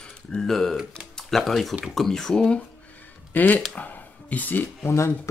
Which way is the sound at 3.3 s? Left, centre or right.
Left.